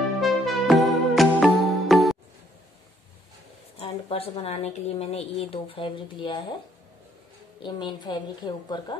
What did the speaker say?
And purse बनाने के लिए मैंने ये दो फैब्रिक लिया है। ये मेन फैब्रिक है ऊपर का।